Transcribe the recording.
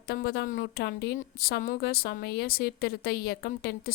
19ஆம் நூற்றாண்டின் சமூக சமய சீர்திருத்த இயக்கம் 10th.